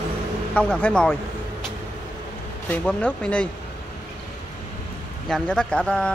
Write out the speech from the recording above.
Không cần phải mồi. Thuyền bơm nước mini dành cho tất cả.